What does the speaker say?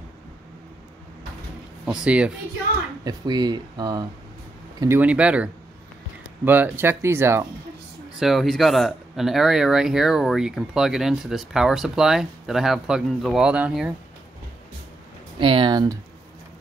We'll see if we can do any better. But check these out. So he's got an area right here where you can plug it into this power supply that I have plugged into the wall down here. And